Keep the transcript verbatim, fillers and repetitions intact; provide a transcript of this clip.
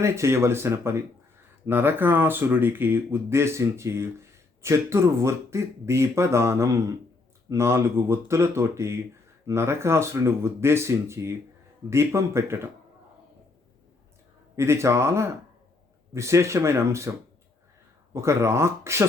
చేయవలసిన పని నరకాసురుడికి ఉద్దేశించి చతుర్వర్తి దీపదానం, నాలుగు ఒత్తులతోటి నరకాసురుని ఉద్దేశించి దీపం పెట్టడం. ఇది చాలా విశేషమైన అంశం. ఒక రాక్ష.